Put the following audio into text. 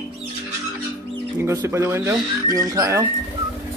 You can go sit by the window, you and Kyle.